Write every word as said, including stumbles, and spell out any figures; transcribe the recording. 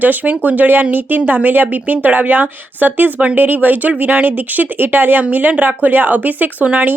Jasmine Kunjaliya, Nitin Dhameliya, Bipin Talaviya, Satish Bhanderi, વૈજુલ Virani, Dixit Italia, Milan Rakholiya, Abhishek Sonani.